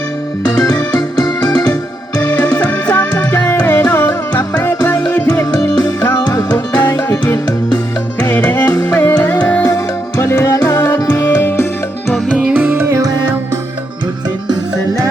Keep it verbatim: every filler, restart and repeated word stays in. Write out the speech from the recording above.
เจ็บซ้ำๆใจน้องกลับไปไกลถิ่นเขาคงได้กิน ไข่แดงไปแล้วบ่เหลือลาคี บ่มีวี่แวว หมดสิ้นเสร็จแล้